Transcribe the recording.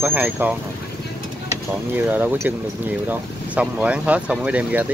Có hai con hả? Còn nhiều là đâu có trưng được nhiều đâu. Xong rồi bán hết xong mới đem ra tiếp.